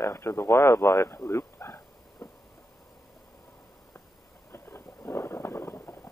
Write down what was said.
After the wildlife loop.